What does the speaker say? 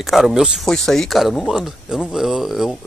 Cara, o meu se for isso aí, cara, eu não mando. Eu não, eu,